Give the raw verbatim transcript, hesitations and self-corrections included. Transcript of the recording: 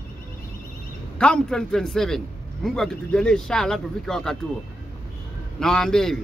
Come twenty twenty-seven, Mungu akitujalia inshallah tufike wakati huo. Nawaambia hivi.